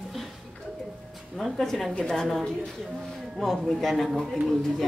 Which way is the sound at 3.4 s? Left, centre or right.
Centre.